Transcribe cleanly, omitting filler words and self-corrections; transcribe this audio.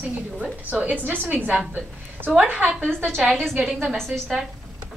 You do it. So it's just an example. So what happens, the child is getting the message that